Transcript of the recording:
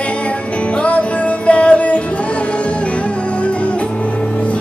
Of the velvet glove.